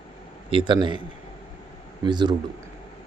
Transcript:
ఇతనే విదురుడు.